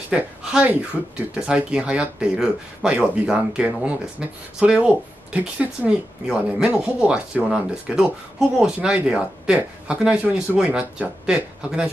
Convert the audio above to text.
して、ハイフって言って最近流行っている、要は美顔系のものですね。それを適切に、要はね、目の保護が必要なんですけど、保護をしないでやって、白内障にすごいなっちゃって、白内障。